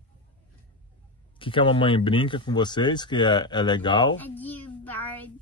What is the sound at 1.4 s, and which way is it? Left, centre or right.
Speech, centre.